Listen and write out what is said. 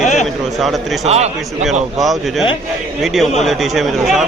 છે મિત્રો, 3721 રૂપિયાનો ભાવ છે. મીડિયમ ક્વોલિટી છે મિત્રો.